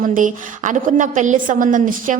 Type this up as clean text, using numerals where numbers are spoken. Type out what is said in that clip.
ఉంది. అనుకున్న పెళ్లి సంబంధం నిశ్చయం.